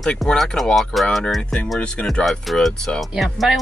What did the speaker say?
Like, we're not gonna walk around or anything. We're just gonna drive through it, so. Yeah, but I